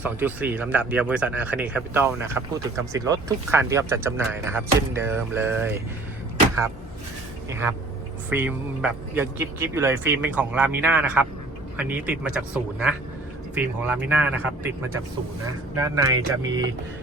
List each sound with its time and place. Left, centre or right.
0.0 s speech: centre
7.5 s speech: centre
15.8 s speech: centre